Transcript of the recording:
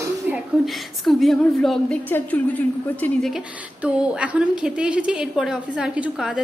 এখন স্কুবি আমার ব্লগ দেখছে আর চুলকু চুলকু করছে নিজেকে। তো এখন আমি খেতে এসেছি, এরপরে অফিসে আর কিছু কাজ।